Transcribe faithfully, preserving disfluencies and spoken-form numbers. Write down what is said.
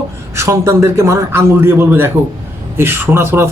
সন্তানদেরকে মানুষ আঙুল দিয়ে বলবে, দেখো এই সোনা সোনা।